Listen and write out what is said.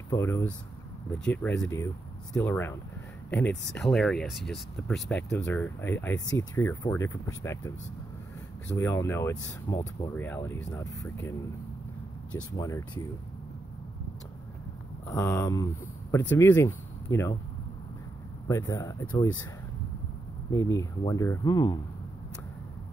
Photos, legit residue, still around. And it's hilarious. The perspectives are, I see 3 or 4 different perspectives, because we all know it's multiple realities, not freaking just one or two. But it's amusing, you know. But it's always made me wonder,